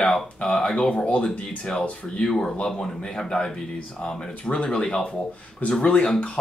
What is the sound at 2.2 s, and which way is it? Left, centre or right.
Speech, centre.